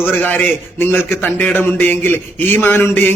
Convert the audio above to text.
ബ്ലോഗറുകാരെ, നിങ്ങൾക്ക് തന്റെ ഇടമുണ്ട് എങ്കിൽ, ഈമാനുണ്ട്.